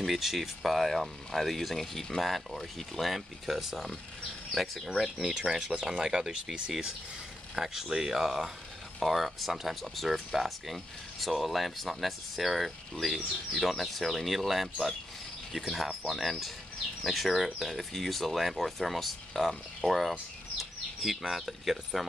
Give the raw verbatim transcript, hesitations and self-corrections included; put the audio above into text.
Can be achieved by um, either using a heat mat or a heat lamp, because um, Mexican red knee tarantulas, unlike other species, actually uh, are sometimes observed basking. So a lamp is not necessarily, you don't necessarily need a lamp, but you can have one. And make sure that if you use a lamp or a thermos um, or a heat mat, that you get a thermal.